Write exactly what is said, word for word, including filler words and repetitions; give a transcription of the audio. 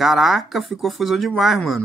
Caraca, ficou fusão demais, mano.